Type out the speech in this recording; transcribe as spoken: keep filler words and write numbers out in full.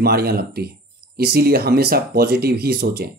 बीमारियां लगती हैं। इसीलिए हमेशा पॉजिटिव ही सोचें।